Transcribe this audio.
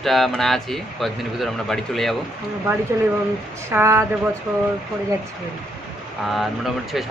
মানে আছি, কয়েকদিনের ভিতরে আমরা বাড়ি চলে যাব। আমরা বাড়ি চলে যাবো, 7 বছর পরে যাচ্ছি বাড়ি। আর মোটামুটি 6-7।